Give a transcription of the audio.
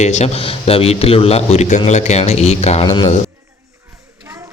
ശേഷം വീട്ടിലുള്ള ഒരുക്കങ്ങളൊക്കെയാണ് ഈ കാണുന്നത്.